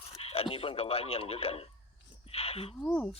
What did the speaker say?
อันนี้เพิ่นก็ว่าเฮี้ยนคือกัน โอ้